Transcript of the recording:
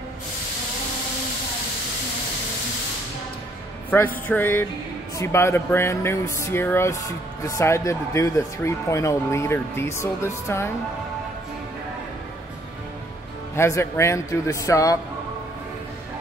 Fresh trade. She bought a brand new Sierra. She decided to do the 3.0 liter diesel this time. Hasn't ran through the shop.